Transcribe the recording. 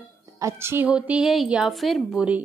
अच्छी होती है या फिर बुरी।